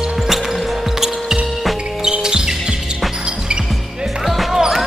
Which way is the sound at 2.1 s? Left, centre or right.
Centre.